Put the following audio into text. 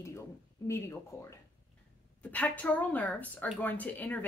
medial cord. The pectoral nerves are going to innervate